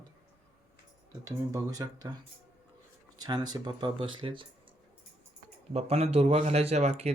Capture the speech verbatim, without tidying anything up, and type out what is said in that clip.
तर तुम्ही बघू शकता, छान असे बाप्पा बसलेत. बाप्पांना दुर्वा घालायच्या बाकी.